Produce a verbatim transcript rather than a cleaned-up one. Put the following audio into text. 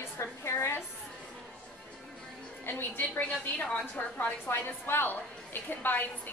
From Paris. And we did bring Aveda onto our product line as well. It combines the